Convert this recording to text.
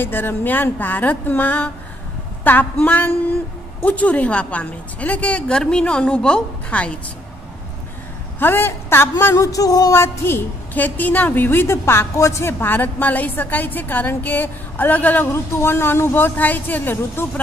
દરમિયાન ભારતમાં તાપમાન ઊંચું રહેવા પામે છે, એટલે કે ગરમીનો અનુભવ થાય છે. હવે તાપમાન ઊંચું હોવાથી ખેતીના વિવિધ પાકો છે ભારતમાં લઈ શકાય છે, કારણ કે અલગ અલગ ઋતુઓનો અનુભવ થાય છે, એટલે ઋતુ.